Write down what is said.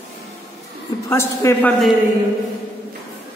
First paper दे रही हूँ।